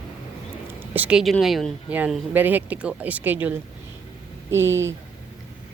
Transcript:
Schedule ngayon. Yan, very hectic schedule.